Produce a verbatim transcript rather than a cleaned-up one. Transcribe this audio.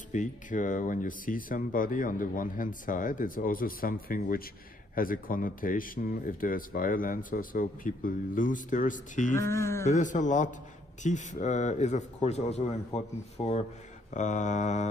Speak uh, when you see somebody on the one hand side. It's also something which has a connotation. If there's violence or so, people lose their teeth. So there's a lot. Teeth uh, is of course also important for uh,